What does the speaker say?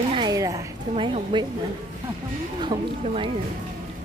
Nay là thứ mấy không biết nữa, không biết thứ mấy nữa.